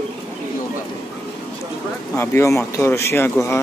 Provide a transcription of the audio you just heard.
Объём мотораш 1.